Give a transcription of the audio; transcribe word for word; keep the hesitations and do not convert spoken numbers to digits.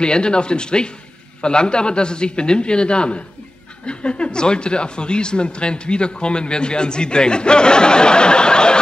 Klientin auf den Strich, verlangt aber, dass sie sich benimmt wie eine Dame. Sollte der Aphorismentrend wiederkommen, werden wir an Sie denken.